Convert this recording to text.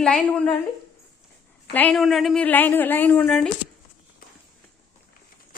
Line ఉండండి, line ఉండండి, మీరు లైన్ ఉండండి.